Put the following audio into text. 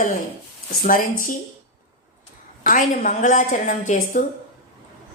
స్మరించి ఆయన మంగళాచరణం చేస్తూ.